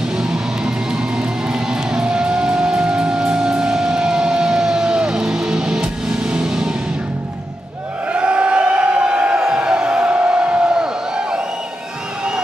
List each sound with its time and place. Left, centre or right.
0.2 s music: centre
8.1 s crowd: centre
9.4 s a sound: centre